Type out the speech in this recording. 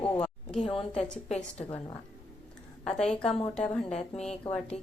ओवा घेऊन त्याची पेस्ट बनवा. आता एका मोठ्या भांड्यात मी एक वाटी